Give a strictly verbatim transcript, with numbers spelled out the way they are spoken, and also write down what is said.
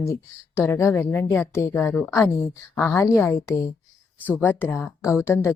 త్వరగా వెళ్ళండి అత్తయ్య గారు అని అహల్య అయితే సుభద్ర గౌతమ్ దగ్గర.